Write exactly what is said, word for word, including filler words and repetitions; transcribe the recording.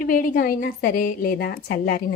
వేడిగా అయినా సరే లేదా చల్లారిన.